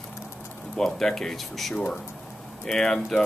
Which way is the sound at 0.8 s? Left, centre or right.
Centre.